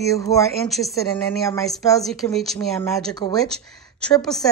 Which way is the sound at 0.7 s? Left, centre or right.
Centre.